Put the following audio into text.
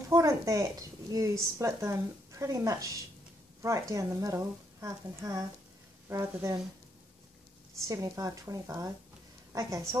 Important that you split them pretty much right down the middle, half and half, rather than 75-25. Okay, so.